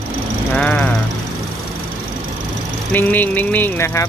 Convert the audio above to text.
นิ่งๆนิ่งๆนะครับ